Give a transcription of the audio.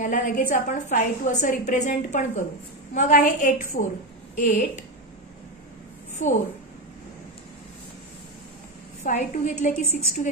याला लगेच आपण 5 2 असं रिप्रेझेंट पण करू. मग आहे 8 4, 8 4, 5 2 घेतलं की 6 2.